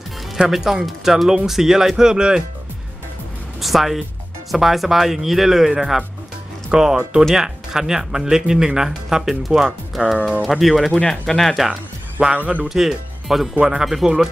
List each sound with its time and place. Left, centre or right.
0.5 s speech: centre
3.6 s speech: centre
12.2 s speech: right
12.6 s speech: centre